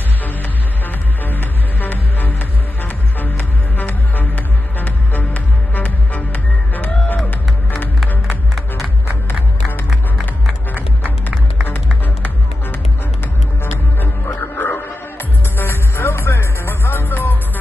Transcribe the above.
זהו זה, מזל טוב.